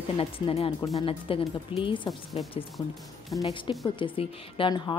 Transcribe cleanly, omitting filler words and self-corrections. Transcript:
అయితే నచ్చిందని అనుకుంటున్నాను. నచ్చితే కనుక ప్లీజ్ సబ్స్క్రైబ్ చేసుకోండి. And next tip వచ్చేసి ఇలాంటి హాట్.